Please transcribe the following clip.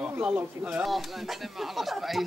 Menemään alaspäin.